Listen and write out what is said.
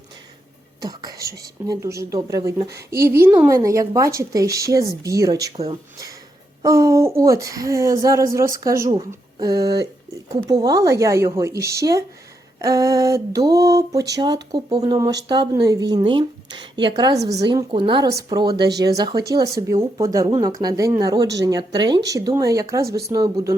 Так, щось не дуже добре видно. І він у мене, як бачите, ще з бірочкою. От, зараз розкажу. Купувала я його іще до початку повномасштабної війни, якраз взимку на розпродажі. Захотіла собі у подарунок на день народження тренч і думаю, якраз весною буду.